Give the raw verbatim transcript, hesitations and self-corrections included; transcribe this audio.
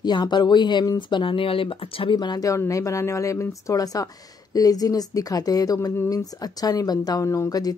यहाँ पर वही है, मीन्स बनाने वाले अच्छा भी बनाते हैं और नहीं बनाने वाले मीन्स थोड़ा सा लेजीनेस दिखाते हैं, तो मीन्स अच्छा नहीं बनता उन लोगों का।